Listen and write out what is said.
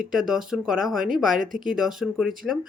দর্শন করা হয়নি, বাইরে থেকেই দর্শন করেছিলাম।